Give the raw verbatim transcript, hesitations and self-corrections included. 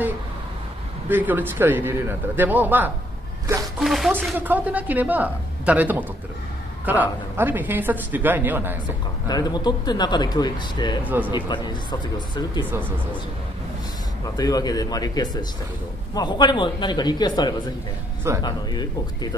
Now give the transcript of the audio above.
に勉強に力入れるようになったら、でもまあ学校の方針が変わってなければ誰でも取ってるから、ある意味偏差値っていう概念はないよね。そっか、誰でも取って中で教育して立派に卒業させるっていうのがそうそうそうそう。まあ、というわけで、まあ、リクエストでしたけど、まあ、他にも何かリクエストあればぜひね、そうやね、あの送っていた